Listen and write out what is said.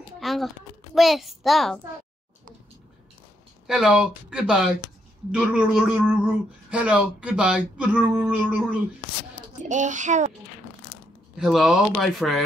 Uncle, where's the? Hello, goodbye. Hello, goodbye. Hello. Hello, my friend.